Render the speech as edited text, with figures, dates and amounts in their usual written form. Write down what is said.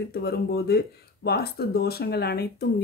வரும்போது வாஸ்து தோஷங்கள் அனைத்தும்.